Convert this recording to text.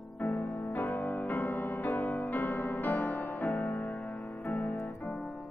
(no speech)